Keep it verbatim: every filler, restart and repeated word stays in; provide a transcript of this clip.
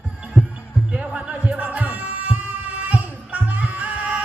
เชียร์ขวัญหน่อยเชียร์ขวัญหน่อย มังแล้ว